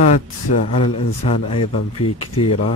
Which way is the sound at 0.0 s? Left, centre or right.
Centre.